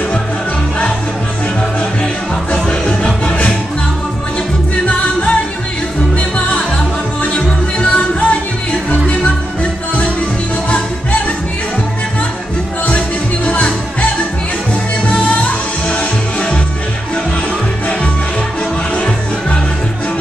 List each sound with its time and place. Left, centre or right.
3.0 s music: centre
4.8 s music: left
13.5 s music: left
15.0 s music: left
18.9 s music: left